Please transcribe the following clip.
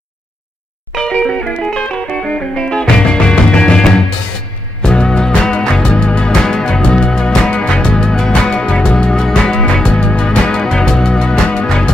(no speech)